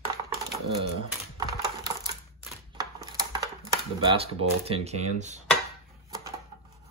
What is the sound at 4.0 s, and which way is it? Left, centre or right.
Speech, centre.